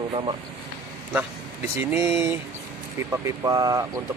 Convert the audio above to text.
Utama. Nah, di sini pipa-pipa untuk